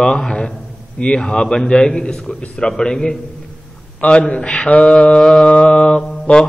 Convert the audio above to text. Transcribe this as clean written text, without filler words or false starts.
है ये हा बन जाएगी, इसको इस तरह पढ़ेंगे अल-हाक़्क़।